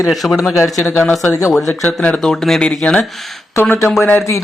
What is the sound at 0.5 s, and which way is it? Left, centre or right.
Speech, left.